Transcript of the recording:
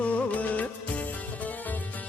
Over.